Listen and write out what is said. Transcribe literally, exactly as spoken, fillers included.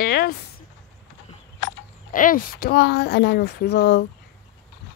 Is is another people.